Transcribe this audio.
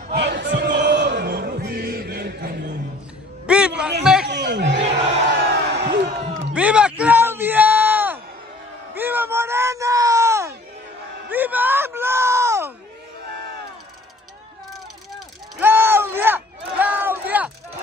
Al sonoro rugir del cañón. ¡Viva México! ¡Viva Claudia! ¡Viva Morena! ¡Viva AMLO! ¡Claudia! ¡Claudia!